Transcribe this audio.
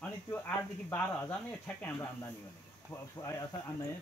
अनि त्यो 8 देखि 12 हजार नै ठ्याक्कै हाम्रो आम्दानी भनेको अथवा आम्दानी।